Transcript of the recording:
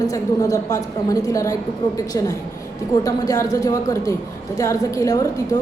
Act 2005 प्रमाणे तिला right to protection आहे. ती कोर्टामध्ये अर्ज जेव्हा करते, तर ते अर्ज केल्यावर तिथं.